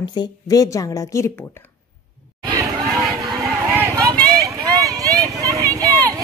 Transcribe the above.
से वेद जांगड़ा की रिपोर्ट। हम एक हैं, एक रहेंगे।